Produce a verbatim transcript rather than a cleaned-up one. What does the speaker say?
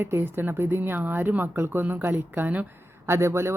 ടേസ്റ്റാണ്. അപ്പോൾ ഇത് ഇനി ആരും മക്കൾക്കൊന്നും കളിക്കാനും അതേപോലെ.